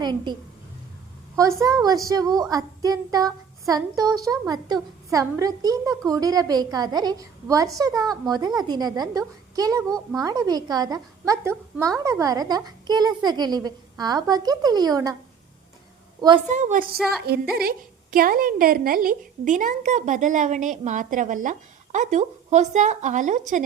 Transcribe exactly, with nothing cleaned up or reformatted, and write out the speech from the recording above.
Guarantee. ಹೊಸ ವರ್ಷವು ಅತ್ಯಂತ ಸಂತೋಷ ಮತ್ತು ಸಮೃದ್ಧಿಯಿಂದ ಕೂಡಿರಬೇಕಾದರೆ ವರ್ಷದ ಮೊದಲ ದಿನದಂದು ಕೆಲವು ಮಾಡಬೇಕಾದ ಮತ್ತು ಮಾಡಬಾರದ ಕೆಲಸಗಳಿವೆ. ಆ ಬಗ್ಗೆ ತಿಳಿಯೋಣ. ಹೊಸ ವರ್ಷ ಎಂದರೆ ಕ್ಯಾಲೆಂಡರ್ನಲ್ಲಿ ದಿನಾಂಕ ಬದಲಾವಣೆ ಮಾತ್ರವಲ್ಲ, ಅದು ಹೊಸ ಆಲೋಚನೆ.